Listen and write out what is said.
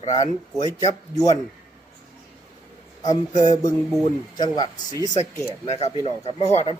ร้านก๋วยจั๊บญวน อำเภอบึงบูรจังหวัดศรีสะเกษนะครับ พี่น้องครับมาฮอดอำ